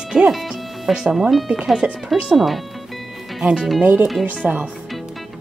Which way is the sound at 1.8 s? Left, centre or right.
Right.